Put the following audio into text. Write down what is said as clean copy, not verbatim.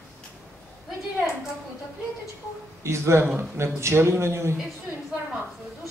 Выделяем какую-то клеточку Izdvajamo neku ćeliju na njoj и всю информацию.